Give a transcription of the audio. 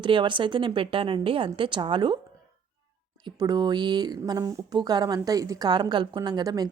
3 hours అయితే నేను పెట్టానండి, అంతే చాలు. ఇప్పుడు ఈ మనం ఉప్పు కారం అంతా ఇది కారం కలుపుకున్నాం కదా.